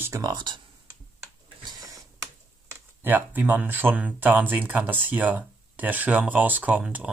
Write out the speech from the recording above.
Gemacht. Ja, wie man schon daran sehen kann, dass hier der Schirm rauskommt.